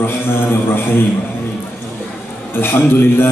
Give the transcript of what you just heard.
الرحمن الرحيم. الحمد لله.